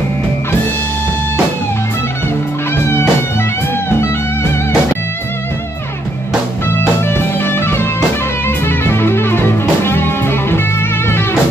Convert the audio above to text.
(no speech)